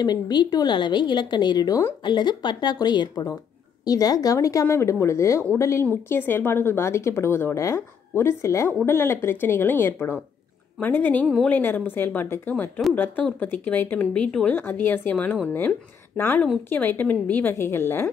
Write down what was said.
Vitamin B12 அளவை இழக்க நேரிடும் அல்லது பற்றாக்குறை ஏற்படும். இதை கவனிக்காமல் விடும் பொழுது உடலில் முக்கிய செயல்பாடுகள் பாதிக்கப்படுவதோட ஒரு சில உடல்நல பிரச்சனைகளும் ஏற்படும். மனிதனின் மூளை நரம்பு செயல்பாட்டுக்கு மற்றும் இரத்த உற்பத்திக்கு வைட்டமின் B12 அத்தியாவசியமான ஒன்று. 4 முக்கிய வைட்டமின் பி வகைகளில்.